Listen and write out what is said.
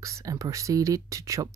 And proceeded to chop.